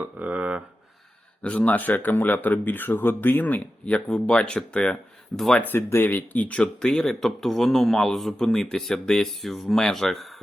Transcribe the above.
Наші акумулятори більше години. Як ви бачите, 29,4, тобто воно мало зупинитися десь в межах.